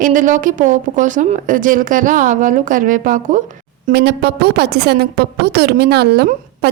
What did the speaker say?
ఇందులోకి పోపు కోసం జీలకర్ర, ఆవాలు, కరివేపాకు, మినప్పప్పు, పచ్చిశనగపప్పు, తురిమిన అల్లం,